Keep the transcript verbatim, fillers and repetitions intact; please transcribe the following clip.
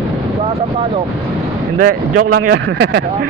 Sa Sampaloc. Hindi, joke lang yan.